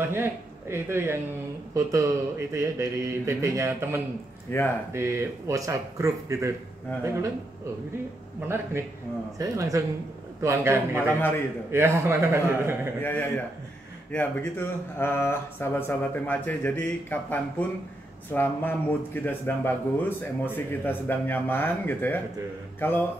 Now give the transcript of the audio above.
Bawahnya itu yang foto itu ya dari PP-nya temen di WhatsApp group gitu. Saya bilang, oh ini menarik nih. Saya langsung tuangkan gitu. Malam hari itu. Ya, malam hari itu. Ya. Ya begitu sahabat-sahabat MAC. Jadi kapanpun selama mood kita sedang bagus, emosi kita sedang nyaman gitu ya. Betul. Kalau